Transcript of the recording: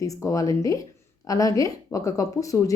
తీసుకోవాలండి. అలాగే ఒక కప్పు సూజీ.